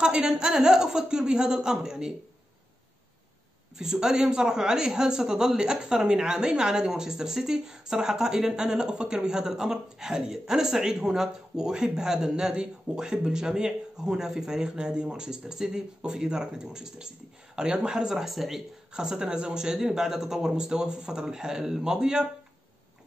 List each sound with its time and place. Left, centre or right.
0.0 s speech: centre
3.7 s speech: centre
18.9 s speech: centre